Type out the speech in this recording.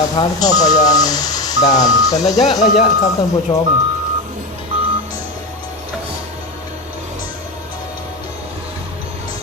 ผ่านเข้าไปยังด่านเป็นระยะระยะครับท่านผู้ชม